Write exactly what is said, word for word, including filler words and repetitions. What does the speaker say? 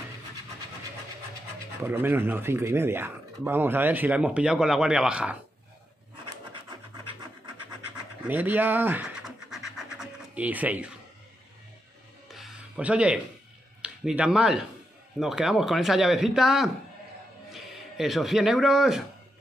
Por lo menos no, cinco y media. Vamos a ver si la hemos pillado con la guardia baja. Media y seis. Pues oye, ni tan mal. Nos quedamos con esa llavecita, esos cien euros.